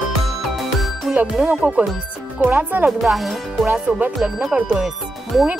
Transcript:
तू लग्न नको करूस. कोणाचं लग्न आहे? कोणासोबत लग्न करतोयस? मोहित.